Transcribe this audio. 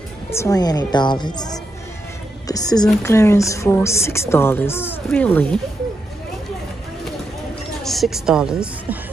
$20. This is on clearance for $6. Really? $6.